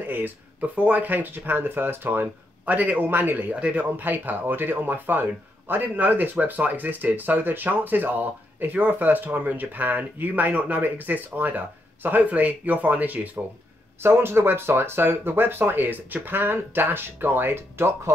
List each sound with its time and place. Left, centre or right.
0.1 s speech: right
3.5 s speech: centre
3.9 s speech: right
14.0 s speech: right